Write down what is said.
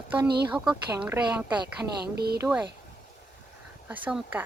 ต้นนี้เขาก็แข็งแรงแตกแขนงดีด้วย ป้าส้มกะ